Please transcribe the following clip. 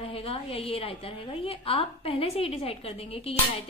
रहेगा या ये रायता रहेगा। ये आप पहले से ही डिसाइड कर देंगे कि ये रायते।